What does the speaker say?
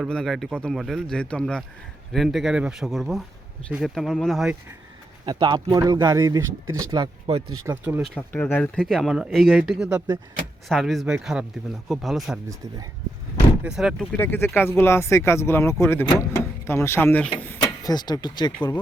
পারবে না গাড়িটি কত মডেল, যেহেতু আমরা রেন্টে গাড়ির ব্যবসা করব। তো সেই ক্ষেত্রে আমার মনে হয় এত আপ মডেল গাড়ি 20-30 লাখ, 35 লাখ, 40 লাখ টাকার গাড়ি থেকে আমার এই গাড়িটি কিন্তু আপনি সার্ভিস বাই খারাপ দিবে না, খুব ভালো সার্ভিস দেবে। এছাড়া টুকিটাকি যে কাজগুলো আছে এই কাজগুলো আমরা করে দেবো। তো আমরা সামনের ফেসটা একটু চেক করব।